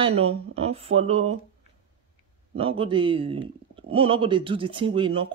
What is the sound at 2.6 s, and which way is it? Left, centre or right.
Speech, centre.